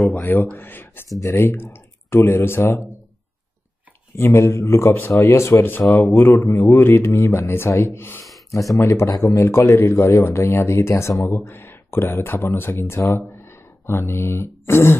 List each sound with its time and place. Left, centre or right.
0.1 s speech: left
4.2 s speech: left
6.4 s speech: left
6.7 s speech: left
7.4 s speech: left